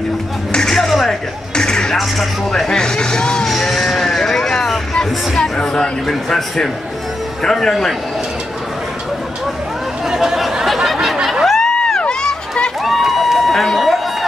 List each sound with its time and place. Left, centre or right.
0.5 s a sound: centre
1.5 s music: centre
2.0 s speech: centre
2.7 s speech: centre
3.4 s vehicle: centre
5.3 s speech: centre
10.0 s a sound: centre
12.0 s run: centre
12.8 s a sound: centre